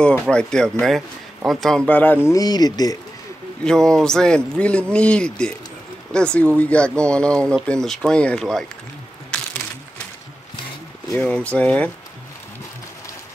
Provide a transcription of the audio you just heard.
Right there, man. I'm talking about I needed that. You know what I'm saying? Really needed that. Let's see what we got going on up in the strands like. You know what I'm saying?